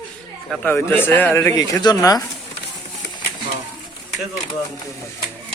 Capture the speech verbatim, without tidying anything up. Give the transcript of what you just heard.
কাটা হইতেছে। আর এটা কি খেজুর না?